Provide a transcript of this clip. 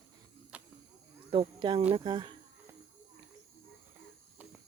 ตกจังนะคะ